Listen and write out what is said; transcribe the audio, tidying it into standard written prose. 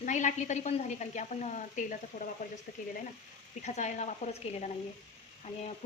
नाही लाटली तरी पण झाली, कारण की आपण तेलाचा थोडा वापर जास्त केलेला आहे ना, पिठाचा याला वापरच केलेला नाही आहे. आणि.